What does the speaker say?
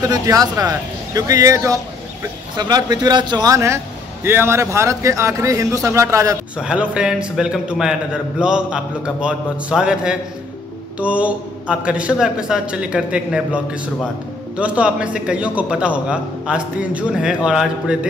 जो इतिहास रहा है, क्योंकि ये जो सम्राट पृथ्वीराज चौहान है, ये हमारे भारत के आखिरी हिंदू सम्राट राजा। So hello friends, welcome to my another blog. आप लोग का बहुत बहुत स्वागत है। तो आपका ऋषभ आपके साथ चलिए करते हैं एक नए ब्लॉग की शुरुआत। दोस्तों, आप में से कईयों को पता होगा आज 3 जून है और आज पूरे